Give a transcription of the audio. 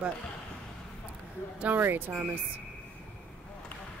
But don't worry, Thomas.